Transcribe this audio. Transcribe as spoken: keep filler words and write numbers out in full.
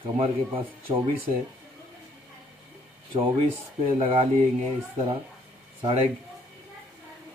कमर के पास चौबीस है, चौबीस पे लगा लेंगे इस तरह साढ़े।